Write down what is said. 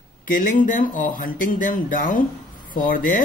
Killing them or hunting them down for their